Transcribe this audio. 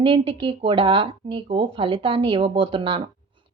అన్నింటికీ కూడా నీకు ఫలితాన్ని ఇవ్వబోతున్నాను.